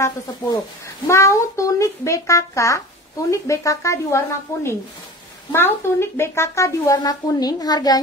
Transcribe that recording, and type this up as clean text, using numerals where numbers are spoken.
110. Mau tunik BKK, tunik BKK di warna kuning. Mau tunik BKK di warna kuning, harganya.